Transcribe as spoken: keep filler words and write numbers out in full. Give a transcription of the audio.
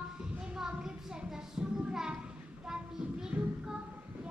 Ema küpsetas suure käpipiruka.